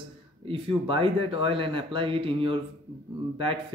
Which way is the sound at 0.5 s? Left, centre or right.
Right.